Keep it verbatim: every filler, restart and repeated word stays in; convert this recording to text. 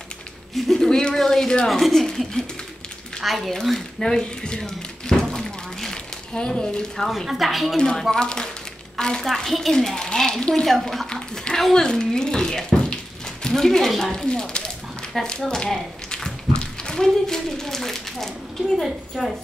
We really don't. I do. No, you don't. Oh, come on. Hey, baby, call me. I've got hit in the rock. I've got hit in the head with a rock. That was me. Give me No, you got hit in the lip. That's still the head. When did you get hit in the head? Give me the giant.